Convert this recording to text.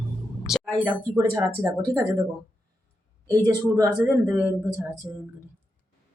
এই দেখো কী করে ছাড়াচ্ছে দেখো, ঠিক আছে? দেখো এই যে সরু আছে জানো তো, এরকম করে ছাড়াচ্ছে, এরকম করে।